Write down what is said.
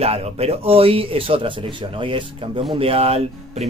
Claro, pero hoy es otra selección. Hoy es campeón mundial,